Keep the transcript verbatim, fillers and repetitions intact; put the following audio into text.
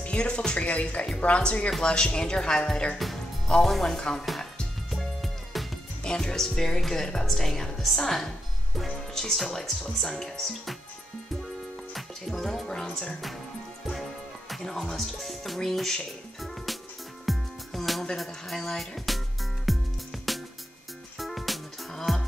Beautiful trio. You've got your bronzer, your blush, and your highlighter all in one compact. Andrea's very good about staying out of the sun, but she still likes to look sun-kissed. Take a little bronzer in almost three shape. A little bit of the highlighter on the top.